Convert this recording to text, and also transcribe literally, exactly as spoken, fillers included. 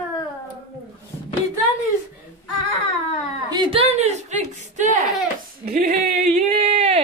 He's done his. He's done his big steps. Yeah, yeah.